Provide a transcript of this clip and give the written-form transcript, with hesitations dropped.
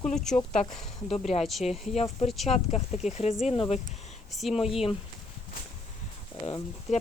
Колючок так добрячий. Я в перчатках таких резинових, всі мої.